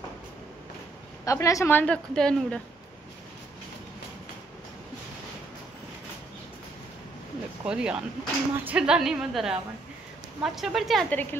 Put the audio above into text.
अपना सामान रख दे नूड़ा। देखो रियान मच्छरदानी में धरा। मच्छर पर जाए तेरे।